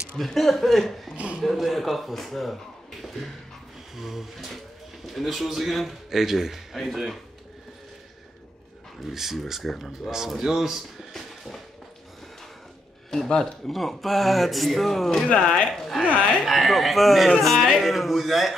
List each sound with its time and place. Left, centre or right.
0.2 s speech: centre
1.1 s a sound: right
1.4 s speech: centre
3.9 s speech: centre
9.1 s speech: centre
13.1 s speech: centre
15.2 s speech: centre